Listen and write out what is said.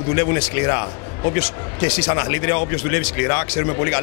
Δουλεύουν σκληρά. Όποιος και εσείς σαν αθλήτρια, όποιος δουλεύει σκληρά, ξέρουμε πολύ καλά.